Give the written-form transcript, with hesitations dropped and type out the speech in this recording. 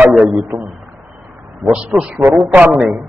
వస్తు స్వరూపాన్ని.